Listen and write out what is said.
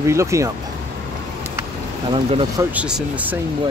Be looking up, and I'm going to approach this in the same way.